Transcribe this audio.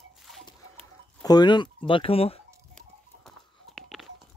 Koyunun bakımı.